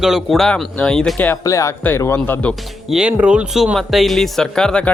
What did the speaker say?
ಕೂಡ ಇದಕ್ಕೆ ಅಪ್ಲೈ ಆಗ್ತಾ ಇರುವಂಥದ್ದು. ಏನು ರೂಲ್ಸು ಮತ್ತು ಇಲ್ಲಿ ಸರ್ಕಾರದ.